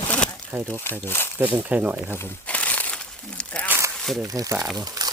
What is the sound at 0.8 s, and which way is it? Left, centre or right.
Speech, left.